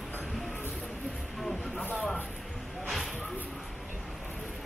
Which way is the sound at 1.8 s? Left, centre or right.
Left.